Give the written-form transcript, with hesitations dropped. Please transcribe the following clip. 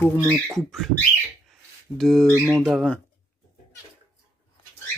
Pour mon couple de mandarins.